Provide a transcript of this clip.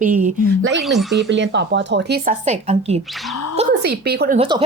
ปี และอีก 1 ปีไปเรียนต่อปอโทที่ซัสเซกอังกฤษ ก็คือ 4 ปีคนอื่นเขาจบแค่